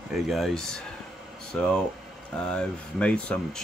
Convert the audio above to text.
Hey guys, so I've made some